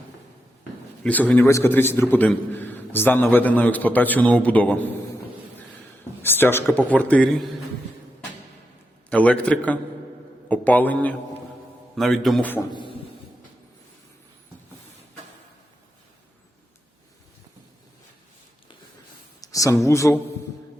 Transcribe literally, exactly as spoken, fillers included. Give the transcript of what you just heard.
Лісогринівецька тридцять дріб один. Здана, введена в експлуатацію новобудова. Стяжка по квартирі, електрика, опалення, навіть домофон. Санвузол.